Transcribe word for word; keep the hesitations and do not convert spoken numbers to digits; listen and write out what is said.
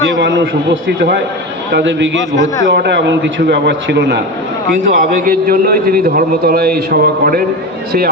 যে মানুষ উপস্থিত হয় তাদের ব্রিগেড ভর্তি হওয়াটা এমন কিছু ব্যাপার ছিল না, কিন্তু আবেগের জন্যই তিনি ধর্মতলায় এই সভা করেন। সেই।